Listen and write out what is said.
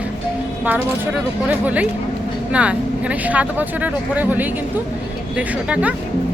12 বছরের ওপরে হলেই না, এখানে 7 বছরের ওপরে হলেই কিন্তু 150 টাকা।